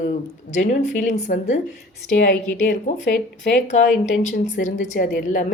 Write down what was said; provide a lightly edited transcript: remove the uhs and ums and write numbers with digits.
Genuine feelings வந்து stay ஆகிக்கிட்டே இருக்கும். ஃபேக்காக இன்டென்ஷன்ஸ் இருந்துச்சு அது எல்லாமே.